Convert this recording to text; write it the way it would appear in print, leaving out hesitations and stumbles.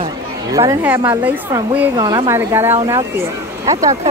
If I didn't have my lace front wig on, I might have got out and out there. After I cut